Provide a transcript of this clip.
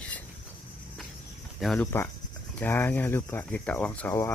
Jangan lupa, jangan lupa kita orang Sarawak.